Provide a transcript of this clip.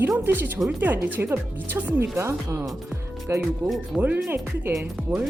이런 뜻이 절대 아니에요. 제가 미쳤습니까? 그러니까 요거 원래 크게.